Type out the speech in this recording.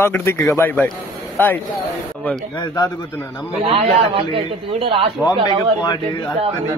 ತಿಕ್ಕ. Boy boy boy. Dadu ಗೊತ್ತು ನಮ್ಮ ಬಾಂಬೆಗೆ ಪಾಡು.